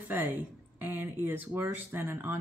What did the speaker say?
Faith and is worse than an